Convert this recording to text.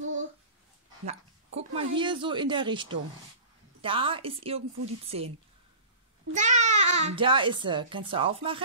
Wo? Na, guck mal hier so in der Richtung. Da ist irgendwo die 10. Da! Da ist sie. Kannst du aufmachen?